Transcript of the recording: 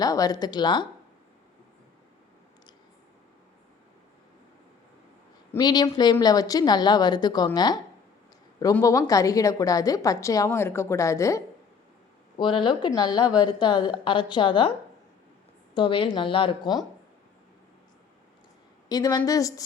வறுத்துக்கலாம். மீடியம் ஃப்ளேமில் வச்சு நல்லா வறுத்துக்கோங்க. ரொம்பவும் கருகிடக்கூடாது, பச்சையாகவும் இருக்கக்கூடாது. ஓரளவுக்கு நல்லா வறுத்தா அரைச்சாதான் துவையல் நல்லாயிருக்கும். இது வந்து